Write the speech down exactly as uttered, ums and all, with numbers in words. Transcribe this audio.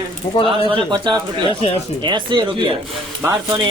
બારસો ને પચાસ રૂપિયા, એસી રૂપિયા, બારસો ને.